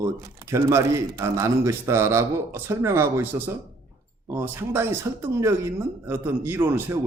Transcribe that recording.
결말이 나는 것이다라고 설명하고 있어서 상당히 설득력 있는 어떤 이론을 세우고.